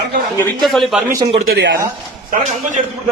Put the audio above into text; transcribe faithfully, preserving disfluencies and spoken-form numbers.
இங்க விற்க சொல்லி பர்மிஷன் கொடுத்தது யாரு? சரக்கு அங்க வச்சு எடுத்து.